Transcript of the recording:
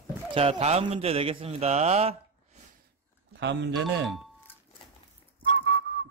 자, 다음 문제 내겠습니다. 다음 문제는.